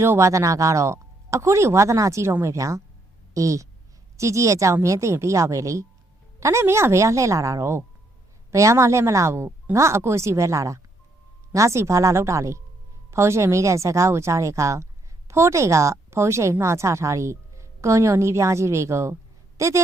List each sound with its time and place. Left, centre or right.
0.0 s a woman's voice: right